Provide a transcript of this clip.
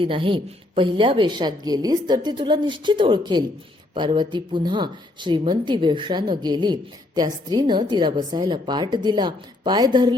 नाही. पहिल्या वेशात गेलीस तर ती तुला निश्चित ओळखेल. पार्वती पुन्हा श्रीमंती वेशानं गेली. त्या स्त्रीनं तिला बसायला पाट दिला, पाय धरले.